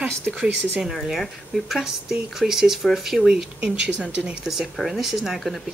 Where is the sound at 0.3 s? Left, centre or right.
Centre.